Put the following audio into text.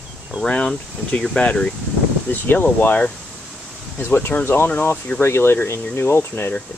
around into your battery. This yellow wire is what turns on and off your regulator in your new alternator.